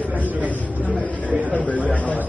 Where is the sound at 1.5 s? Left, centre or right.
Left.